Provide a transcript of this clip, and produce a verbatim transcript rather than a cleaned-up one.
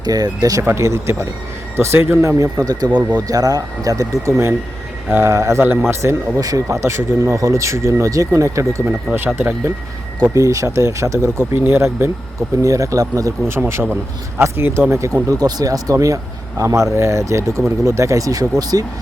দেশে পাঠিয়ে দিতে পারে। তো সেই জন্য আমি আপনাদেরকে বলবো, যারা যাদের ডকুমেন্ট অ্যাজালেম মারছেন, অবশ্যই পাতা সৌজন্য, হলুদ সৌজন্য, যে কোনো একটা ডকুমেন্ট আপনারা সাথে রাখবেন, কপি সাথে সাথে করে কপি নিয়ে রাখবেন। কপি নিয়ে রাখলে আপনাদের কোনো সমস্যা হবে না। আজকে কিন্তু আমাকে কন্ট্রোল করছে। আজকে আমি আমার যে ডকুমেন্টগুলো দেখাইছি, শো করছি।